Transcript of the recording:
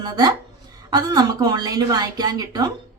അത് നമുക്ക് ഓൺലൈനിൽ വാങ്ങിക്കാൻ കിട്ടും.